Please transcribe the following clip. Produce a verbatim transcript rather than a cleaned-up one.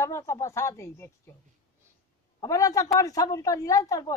हमरा तऽ बसा दे बेटी चोरी, हमरा तऽ कर सबुर करी रे तोर।